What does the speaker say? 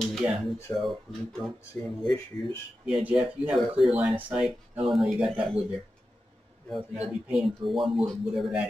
Yeah. So you don't see any issues. Yeah, Jeff, you have a clear line of sight. Oh, no, you got that wood there. So you'll be paying for one wood, whatever that